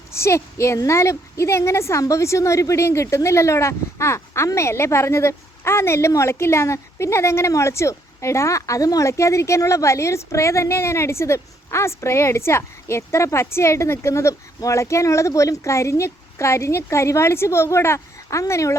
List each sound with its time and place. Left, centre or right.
0.1 s a woman's voice: left